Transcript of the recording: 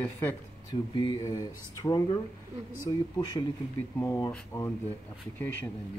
Effect to be stronger, so you push a little bit more on the application and